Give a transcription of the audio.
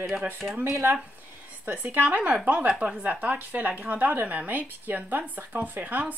Je vais le refermer là. C'est quand même un bon vaporisateur qui fait la grandeur de ma main puis qui a une bonne circonférence.